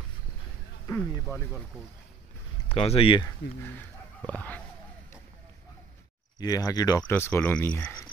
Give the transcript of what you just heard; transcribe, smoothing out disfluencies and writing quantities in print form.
ये volleyball court. कौन सा ये? वाह, ये यहाँ की डॉक्टर्स कॉलोनी है।